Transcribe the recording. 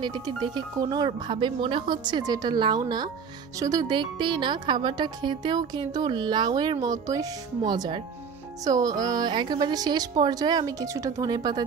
এটাকে দেখে কোনোভাবে মনে হচ্ছে যে এটা লাউ না, শুধু দেখতেই না, খাবারটা খেতেও কিন্তু লাউয়ের মতোই মজার। সো একেবারে শেষ পর্যায়ে আমি কিছুটা ধনেপাতা।